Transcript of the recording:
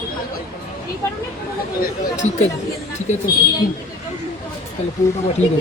এই কারণে পুরোনো বন্ধুকে তারা ঠিক আছে, ঠিক আছে, তাহলে পুরোটা পাঠিয়ে দেবো।